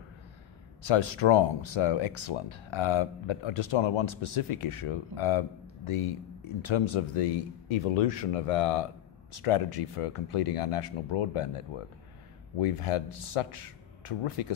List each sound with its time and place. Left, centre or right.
0.8 s a man's voice: left
9.4 s speech: left